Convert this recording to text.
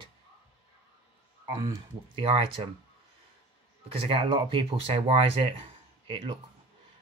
on the item, because I get a lot of people say, why is it look